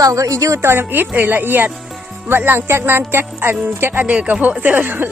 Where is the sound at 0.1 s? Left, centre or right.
Right.